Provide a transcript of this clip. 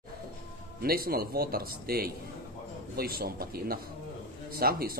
National Voters Day vawi 12na 20.